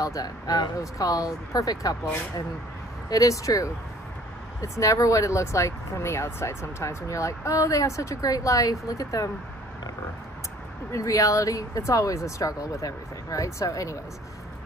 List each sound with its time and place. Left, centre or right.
0.0 s speech: left
3.1 s speech: left
10.9 s speech: left